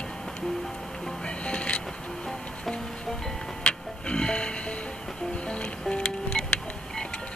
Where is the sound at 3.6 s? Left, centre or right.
Left.